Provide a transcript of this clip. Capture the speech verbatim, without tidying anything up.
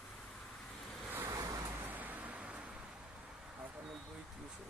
আটানব্বই তিনশো।